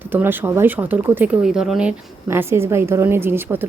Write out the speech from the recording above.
তো তোমরা সবাই সতর্ক থেকে এই ধরনের মেসেজ বা এই ধরনের জিনিসপত্র।